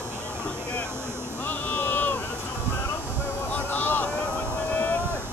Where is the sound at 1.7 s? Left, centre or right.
Left.